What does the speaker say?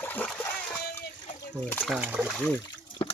ও তাই রে।